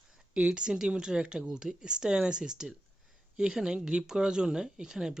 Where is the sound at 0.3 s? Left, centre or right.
Centre.